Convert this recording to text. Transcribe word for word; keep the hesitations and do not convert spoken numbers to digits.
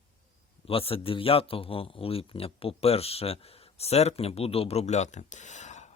двадцять дев'ятого липня по перше серпня буду обробляти.